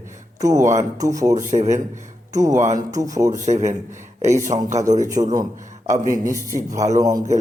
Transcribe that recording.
21247, 21247 এই সংখ্যা ধরে চলুন, আপনি নিশ্চিত ভালো অঙ্কের।